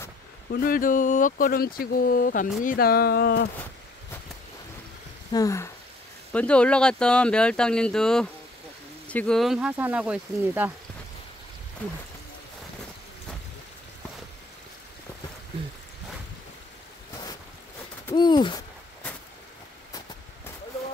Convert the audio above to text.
오늘도 헛걸음 치고 갑니다. 먼저 올라갔던 매월당님도 지금 하산하고 있습니다. 우.